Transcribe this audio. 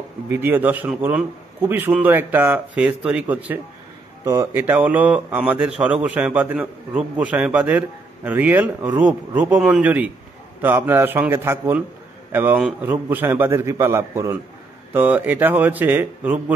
Video দর্শন করুন। খুবই সুন্দর একটা ফেস তৈরি করছে। তো এটা হলো আমাদের ষড় গোস্বামীপাদের, রূপ গোস্বামীপাদের রিয়েল রূপ, রূপমঞ্জরি। তো আপনারা সঙ্গে থাকুন এবং রূপ গোস্বামীপাদের কৃপা লাভ করুন। তো এটা হয়েছে রূপ।